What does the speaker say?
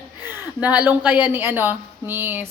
Nahalong kaya ni ano, ni.